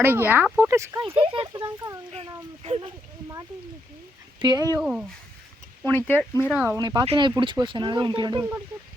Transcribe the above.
அட ஏன் போட்டு? அக்கா, இதே செருப்பு தான்க்கா அங்கே நான் சொன்னது மாட்டிருந்துச்சு. பேயோ உன்னை மீரா, உன்னை பார்த்தேனே பிடிச்சி போச்சு. அதனால தான் உன் பின்னாடி.